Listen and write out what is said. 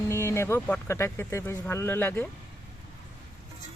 নিয়ে নেব। পটকাটা খেতে বেশ ভালো লাগে।